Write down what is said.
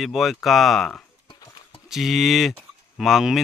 Boika, chi Mangmin.